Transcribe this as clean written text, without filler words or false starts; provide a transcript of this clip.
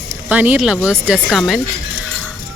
Paneer lovers just come in.